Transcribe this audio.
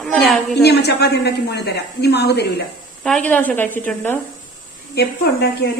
ഇനി അമ്മ ചപ്പാത്തി ഉണ്ടാക്കി മോന് തരാം. ഇനി മാവ് തരൂല. റാഗി ദോശ കഴിച്ചിട്ടുണ്ടോ? എപ്പോ ഉണ്ടാക്കിയാലും.